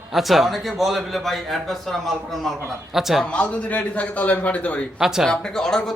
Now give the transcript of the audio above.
অনেকে বলে বলে ভাই অ্যাডভান্স ছাড়া মাল পাঠান, মাল পাঠান। আর মাল যদি রেডি থাকে তাহলে আমি পাঠাতে পারি। আপনাকে অর্ডার।